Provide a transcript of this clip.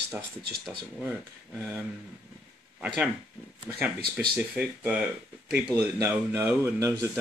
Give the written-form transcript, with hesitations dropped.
Stuff that just doesn't work. I can't be specific, but people that know know, and those that